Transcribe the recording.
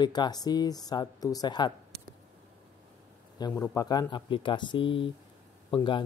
Aplikasi Satu Sehat yang merupakan aplikasi pengganti.